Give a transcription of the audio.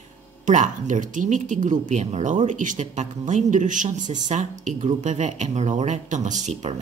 Pra, ndërtimi i këtij grupi emëror ishte pak më i ndryshëm sesa i grupeve emërore të mësipërme.